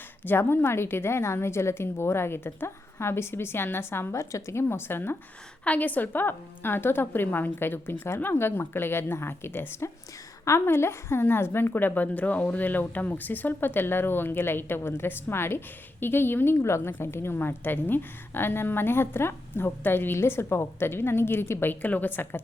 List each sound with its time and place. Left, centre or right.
0.3 s a woman's voice: left